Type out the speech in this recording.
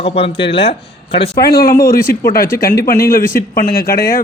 போகிறோன்னு தெரியல. கடைசி ஃபைனலாக நம்ம ஒரு விசிட் போட்டாச்சு. கண்டிப்பாக நீங்களும் விசிட் பண்ணுங்கள் கடையை.